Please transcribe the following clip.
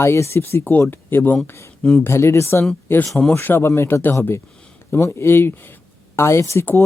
IFSC code এবং validation এর সমস্যা বা মেটাতে হবে এবং এই আইএফসি কোড।